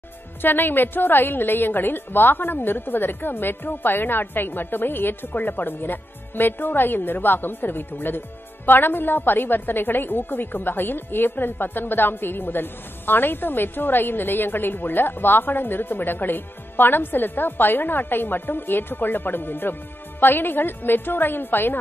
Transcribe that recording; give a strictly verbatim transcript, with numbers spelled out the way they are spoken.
Chennai metro rail நிலையங்களில் வாகனம் நிறுத்துவதற்கு மெட்ரோ பயண அட்டை மட்டுமே ஏற்றுக்கொள்ளப்படும் என மெட்ரோ ரயில் நிர்வாகம் தெரிவித்துள்ளது. பணமில்லா பரிவர்த்தனைகளை ஊக்குவிக்கும் வகையில் ஏப்ரல் பத்தொன்பதாம் தேதி முதல் அனைத்து மெட்ரோ ரயில் நிலையங்களில் உள்ள வாகன நிறுத்துமிடங்களில் பணம் செலுத்த பயண அட்டை மட்டும் ஏற்றுக்கொள்ளப்படும் என்றும், பயணிகள் மெட்ரோ ரயில் பயண